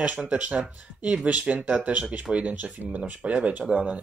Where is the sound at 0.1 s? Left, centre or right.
Right.